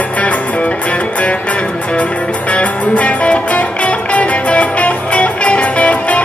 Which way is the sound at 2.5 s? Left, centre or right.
Left.